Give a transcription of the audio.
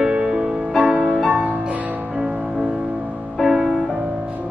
(no speech)